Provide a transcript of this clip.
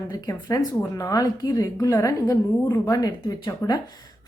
வந்திருக்கேன் ஃப்ரெண்ட்ஸ். ஒரு நாளைக்கு ரெகுலராக நீங்கள் 100 ரூபான்னு எடுத்து வச்சா கூட.